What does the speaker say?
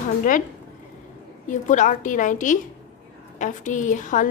100, you put RT90, FT